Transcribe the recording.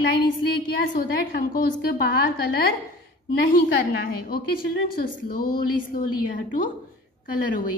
Line इसलिए किया सो that हमको उसके बाहर कलर नहीं करना है। Okay children, so slowly slowly you have to colour over.